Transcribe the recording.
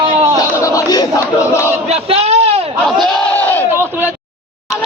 জাতীয়তাবাদী ছাত্র দল আছে। আছে।